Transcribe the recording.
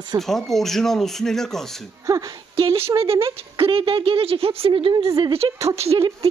Tabi orijinal olsun, öyle kalsın. Ha, gelişme demek greyder gelecek, hepsini dümdüz edecek, TOKİ gelip.